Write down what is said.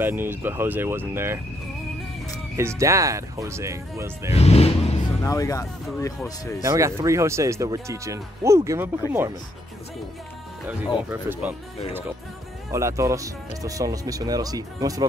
Bad news, but Jose wasn't there. His dad, Jose, was there. So now we got three Joses. Now we got three Joses that we're teaching. Woo, give him a Book of Mormon. Let's go. That was going for a fist bump. There you go. Hola a todos, estos son los misioneros y nuestro.